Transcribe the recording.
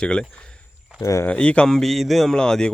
ഈ കമ്പി ഇത് നമ്മൾ ആദ്യം.